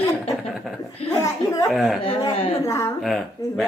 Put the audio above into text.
แวะอยู่ เออ แวะอยู่น้ำ เออแวะ